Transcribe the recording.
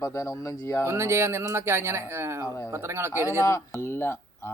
ഒന്നും ചെയ്യാൻ നിന്നൊക്കെയാ ഇങ്ങനെ പത്രങ്ങളൊക്കെ എഴുതിയത്. നല്ല.